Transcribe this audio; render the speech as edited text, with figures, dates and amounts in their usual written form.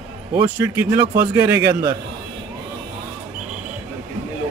Oh shit, कितने लोग फंस गए रह के अंदर।